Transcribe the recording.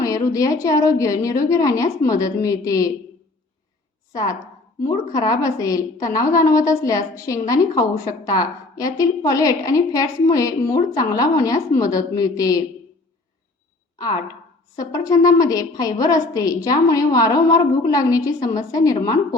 हृदयाचे आरोग्य निरोगी राहण्यास मदत मिळते. 7. मूड खराब असेल, तणाव जाणवत असल्यास शेंगदाणे खाऊ शकता. यातील फॉलेट आणि फॅट्समुळे मूड चांगला होण्यास मदत मिळते. 8. सफरचंदामध्ये फायबर असते, ज्यामुळे वारंवार भूक लागण्याची समस्या निर्माण होत.